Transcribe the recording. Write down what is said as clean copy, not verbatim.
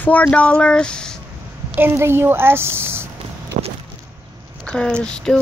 $4 in the US. Cause